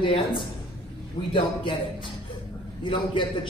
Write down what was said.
Dance, we don't get it. You don't get the